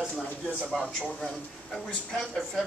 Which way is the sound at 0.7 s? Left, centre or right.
Left.